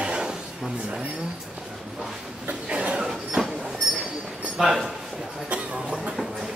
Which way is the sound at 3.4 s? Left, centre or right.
Centre.